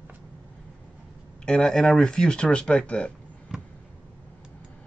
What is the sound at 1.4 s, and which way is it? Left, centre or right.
Speech, centre.